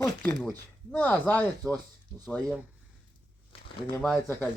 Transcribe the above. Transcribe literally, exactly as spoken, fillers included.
Тут тянуть. Ну, а заяць ось у своїм займається хазяйством.